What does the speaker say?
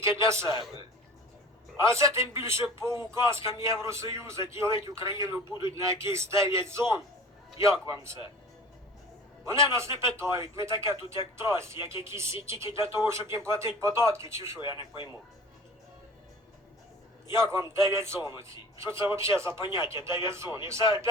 Для себе. А це тим більше по указкам Євросоюзу ділить Україну будуть на якісь 9 зон. Як вам це? Вони нас не питають, ми таке тут як трасі, як якісь тільки для того, щоб їм платити податки, чи що, я не пойму. Як вам 9 зон оці? Що це взагалі за поняття 9 зон? І все.